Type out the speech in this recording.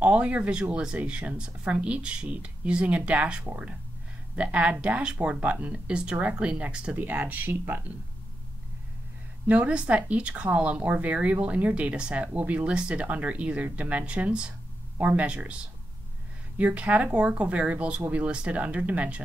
All your visualizations from each sheet using a dashboard. The Add Dashboard button is directly next to the Add Sheet button. Notice that each column or variable in your dataset will be listed under either dimensions or measures. Your categorical variables will be listed under dimensions.